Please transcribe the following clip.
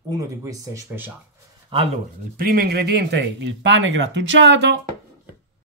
Uno di questi è speciale. Allora, il primo ingrediente è il pane grattugiato.